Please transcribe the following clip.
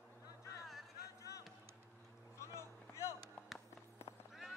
Solo, cuidado.